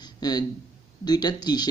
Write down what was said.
2:30।